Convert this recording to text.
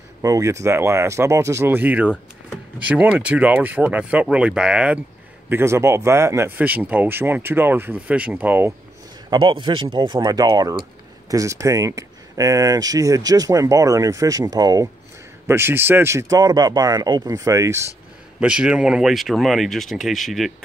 Well, we'll get to that last. I bought this little heater. She wanted $2 for it, and I felt really bad because I bought that and that fishing pole. She wanted $2 for the fishing pole. I bought the fishing pole for my daughter because it's pink, and she had just went and bought her a new fishing pole, but she said she thought about buying open face, but she didn't want to waste her money just in case she